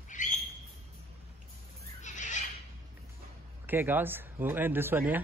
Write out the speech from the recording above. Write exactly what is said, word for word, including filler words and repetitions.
Okay guys, we'll end this one here.